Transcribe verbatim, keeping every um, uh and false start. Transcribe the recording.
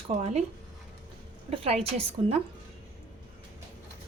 కోవాలి. ఇప్పుడు ఫ్రై చేసుకుందాం.